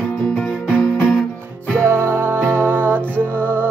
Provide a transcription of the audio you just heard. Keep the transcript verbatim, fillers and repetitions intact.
Sa.